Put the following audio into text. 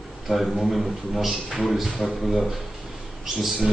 Taj moment u našu korist, tako da što se